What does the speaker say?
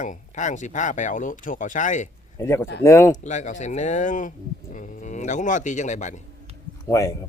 ทางสิพาไปเอาโชคเอาชัย ให้เรียกว่าเส้นหนึ่ง ไล่เอาเส้นหนึ่งแล้วคุณพ่อตีจังไดบัดนี้ ห่วย